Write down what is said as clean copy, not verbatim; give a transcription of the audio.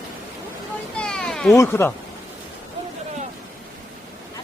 오, 크다.